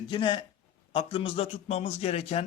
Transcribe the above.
Yine aklımızda tutmamız gereken